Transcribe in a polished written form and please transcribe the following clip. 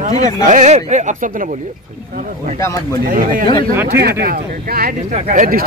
ठीक है, अब शब्द ना बोलिए, उल्टा मत बोलिए। ठीक है।